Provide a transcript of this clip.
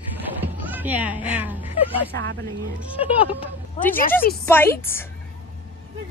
Yeah. Watch that happen again. Shut up. Did you just bite?